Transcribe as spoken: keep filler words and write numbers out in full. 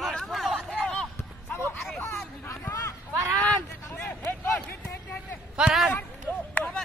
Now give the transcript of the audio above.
Farhan. Farhan.